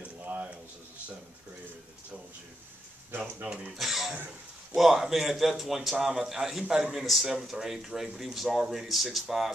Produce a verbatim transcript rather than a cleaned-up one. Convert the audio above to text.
Lyles as a seventh grader that told you, don't, don't even bother? Well, I mean, at that point in time, I, I, he might have been in seventh or eighth grade, but he was already six five.